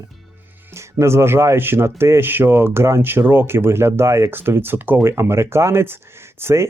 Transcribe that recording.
Незважаючи на те, що Grand Cherokee виглядає як 100% американець, цей